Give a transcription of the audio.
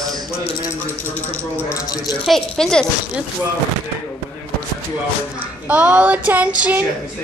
One of the managers for different programs. Hey, Princess. 2 hours a day or when they work 2 hours. All attention.